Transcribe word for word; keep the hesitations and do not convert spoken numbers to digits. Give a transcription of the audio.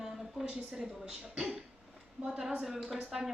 Навколишнє середовище. Багаторазове використання.